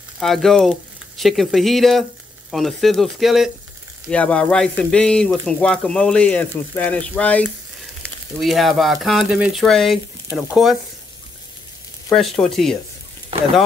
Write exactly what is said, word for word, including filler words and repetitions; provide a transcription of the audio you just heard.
I go chicken fajita on a sizzle skillet. We have our rice and beans with some guacamole and some Spanish rice. We have our condiment tray, and of course, fresh tortillas. As